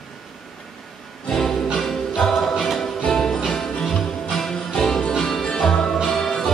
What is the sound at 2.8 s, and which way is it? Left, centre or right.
Music, left.